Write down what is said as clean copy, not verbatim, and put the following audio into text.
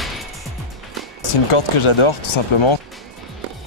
C'est une corde que j'adore, tout simplement.